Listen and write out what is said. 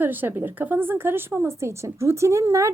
Karışabilir. Kafanızın karışmaması için rutinin nerede